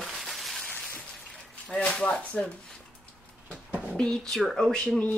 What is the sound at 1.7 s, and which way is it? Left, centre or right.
Speech, left.